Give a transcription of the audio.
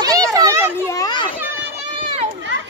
चली है।